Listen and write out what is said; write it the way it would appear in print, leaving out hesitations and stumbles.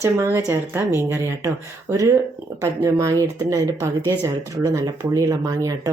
പച്ചമാങ്ങ ചേർത്ത മീൻകറിയാട്ടോ. ഒരു മാങ്ങ എടുത്തിട്ട് അതിന്റെ പകുതിയേ ചേർത്തിട്ടുള്ളൂ. നല്ല പുളിയുള്ള മാങ്ങയാട്ടോ.